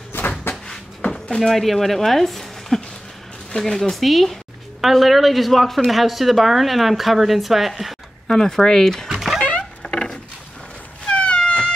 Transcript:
I have no idea what it was. We're gonna go see. I literally just walked from the house to the barn and I'm covered in sweat. I'm afraid.